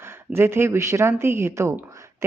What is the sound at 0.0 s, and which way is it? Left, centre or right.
Speech, right.